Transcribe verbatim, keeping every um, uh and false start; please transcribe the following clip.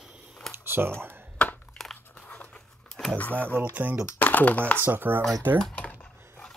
So, has that little thing to pull that sucker out right there.